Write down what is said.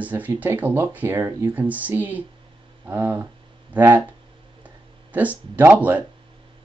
If you take a look here, you can see that this doublet